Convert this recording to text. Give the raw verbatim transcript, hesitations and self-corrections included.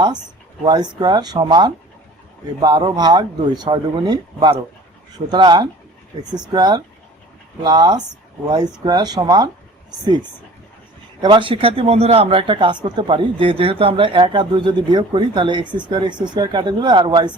Y square সমান এই বারো ভাগ দুই, ছয় দুগুণি বারো। সুতরাং X square plus Y square সমান সিক্স। এবার শিক্ষার্থী বন্ধুরা, আমরা একটা কাজ করতে পারি যে যেহেতু আমরা এক আর দুই যদি বিয়োগ করি, তাহলে x square x square কাটে দেবে আর ওয়াই।